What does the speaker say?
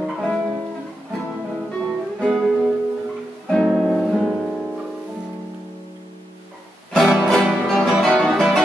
(no speech)